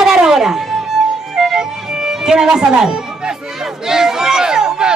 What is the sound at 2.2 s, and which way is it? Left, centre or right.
Speech, right.